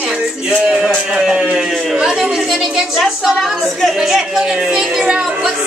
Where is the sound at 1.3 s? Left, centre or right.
Centre.